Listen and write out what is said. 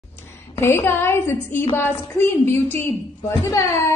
Hey guys, it's Eba's Clean Beauty Birthday.